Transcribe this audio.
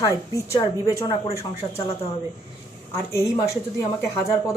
বিচার বিবেচনা করে সংসার চালাতে হবে। আর এই মাসে যদি আমাকে 1000 পদ।